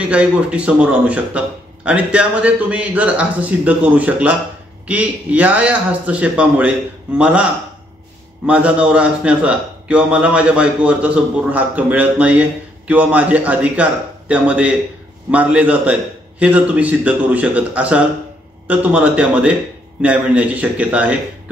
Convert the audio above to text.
काही गोष्टी समोर आणू शकता आणि त्यामध्ये तुम्ही जर असं सिद्ध करू शकला की या या हस्तक्षेपामुळे मला माझा नवरा असण्याचा किंवा मला माझ्या बायकोवरचा संपूर्ण हक्क मिळत नाहीये किंवा माझे अधिकार त्यामध्ये मारले जात आहेत, हे जर तुम्ही सिद्ध करू शकत असाल तर तुम्हाला त्यामध्ये न्याय मिळण्याची शक्यता आहे.